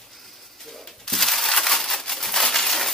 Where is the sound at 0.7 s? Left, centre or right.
Centre.